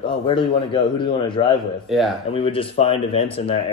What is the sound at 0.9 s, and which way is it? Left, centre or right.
Speech, centre.